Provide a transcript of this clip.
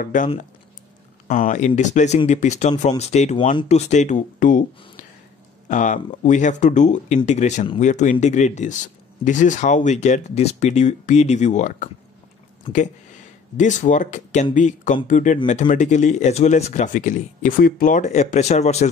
Done in displacing the piston from state 1 to state 2, we have to do integration. We have to integrate this. This is how we get this PdV work. Okay, this work can be computed mathematically as well as graphically. If we plot a pressure versus